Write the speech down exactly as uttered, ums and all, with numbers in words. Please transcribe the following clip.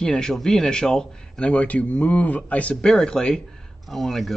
T initial, V initial, and I'm going to move isobarically. I want to go.